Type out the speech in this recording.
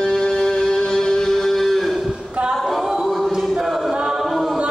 Katukita.